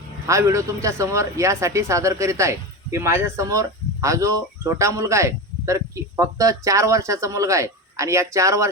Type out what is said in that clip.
हा व्हिडिओ तुमच्या समोर यासाठी सादर करीत आहे की माझ्यासमोर हा जो छोटा मुलगा आहे, तर फक्त 4 वर्षाचा मुलगा आहे आणि या 4 वर्ष.